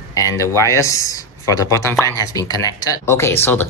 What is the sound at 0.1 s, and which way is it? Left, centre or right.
Speech, centre.